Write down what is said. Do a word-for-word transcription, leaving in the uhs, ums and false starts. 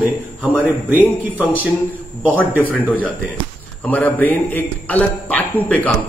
में हमारे ब्रेन की फंक्शन बहुत डिफरेंट हो जाते हैं। हमारा ब्रेन एक अलग पैटर्न पे काम।